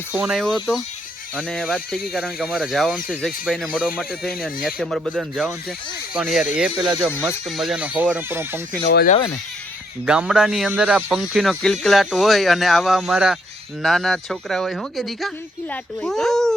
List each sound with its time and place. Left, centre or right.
0.1 s speech: centre
8.9 s speech: left
10.1 s speech: centre